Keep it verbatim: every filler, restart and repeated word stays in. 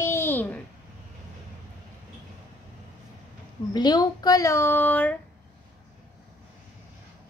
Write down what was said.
Green, blue color.